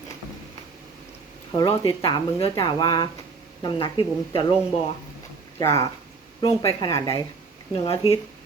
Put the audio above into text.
เขารอติดตามมึงเด้อจ้าว่าน้ำหนักพี่บุ๋มจะลงบอ จะ ลงไปขนาดใด1 อาทิตย์